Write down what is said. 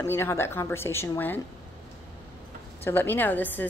Let me know how that conversation went. So let me know. This is